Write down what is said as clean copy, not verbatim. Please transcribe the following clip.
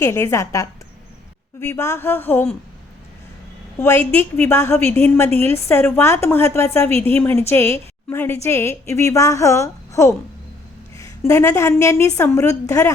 केले जातात. विवाह होम. वैदिक विवाह विधींमधील सर्वात महत्त्वाचा विधी म्हणजे विवाह होम. धनधान्यांनी समृद्ध.